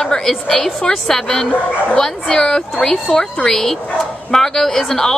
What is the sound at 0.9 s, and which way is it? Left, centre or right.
A woman's voice, left.